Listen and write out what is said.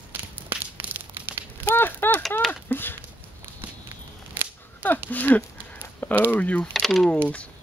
Oh, you fools.